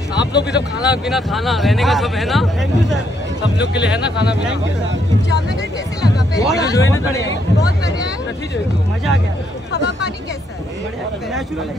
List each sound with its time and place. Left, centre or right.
0.2 s speech: left
0.7 s speech: centre
3.5 s speech: left
4.3 s speech: centre
6.1 s speech: centre
6.7 s speech: centre